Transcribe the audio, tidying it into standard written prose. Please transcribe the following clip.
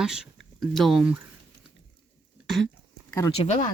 Наш дом. Короче, вилазь.